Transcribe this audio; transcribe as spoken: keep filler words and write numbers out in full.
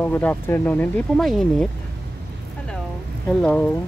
Good afternoon. Hindi po mainit. Hello. Hello.